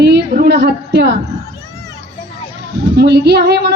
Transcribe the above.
भ्रूण हत्या. मुलगी आहे म्हणून.